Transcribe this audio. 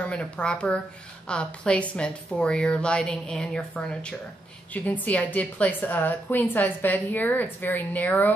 A proper placement for your lighting and your furniture. As you can see, I did place a queen size bed here. It's very narrow.